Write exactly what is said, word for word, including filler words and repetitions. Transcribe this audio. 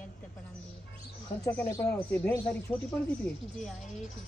ते पढ़ांदी है। खर्चा करने पढ़ाना चाहिए। बहन सारी छोटी पढ़ती पई है? जी हाँ, एट।